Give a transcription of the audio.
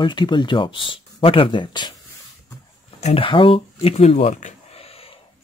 Multiple jobs. What are that? And how it will work?